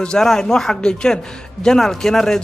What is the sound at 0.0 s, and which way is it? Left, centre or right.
Speech, centre.